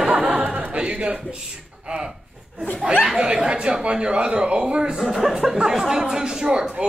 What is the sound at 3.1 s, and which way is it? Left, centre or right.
Speech, centre.